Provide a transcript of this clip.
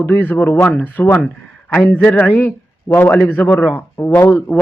দুই জবর one, swan. আইন জের I, wow আলিফ জবর ওয়াও।